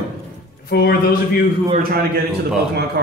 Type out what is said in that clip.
For those of you who are trying to get into the Pokemon card